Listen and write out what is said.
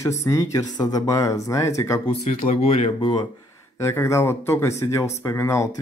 Еще сникерса добавят, знаете, как у Светлогорья было. Я когда вот только сидел, вспоминал.